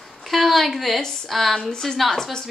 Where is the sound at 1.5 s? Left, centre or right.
Centre.